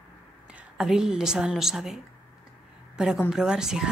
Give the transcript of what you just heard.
Abril Lesaban lo sabe, para comprobar si